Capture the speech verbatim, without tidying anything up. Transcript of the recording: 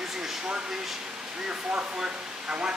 Using a short leash, three or four foot. I want